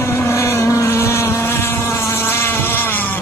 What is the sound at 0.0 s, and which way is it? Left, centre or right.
Motorboat, left.